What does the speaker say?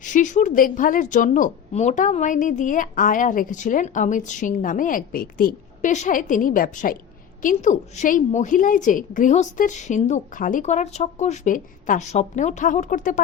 শিশুর দেখভালের জন্য মোটা মাইনে দিয়ে আয়া রেখেছিলেন অমিত সিং নামে এক ব্যক্তি। পেশায় তিনি ব্যবসায়ী। কিন্তু সেই মহিলাই যে গৃহস্থের সিন্দুক খালি করার ছক কষবে তা স্বপ্নেও ঠাহর করতে।